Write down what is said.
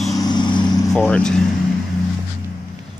For it.